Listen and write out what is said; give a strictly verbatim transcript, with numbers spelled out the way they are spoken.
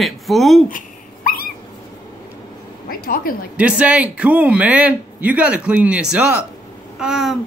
Fool. Why are you talking like that? This ain't cool, man. You gotta clean this up. Um.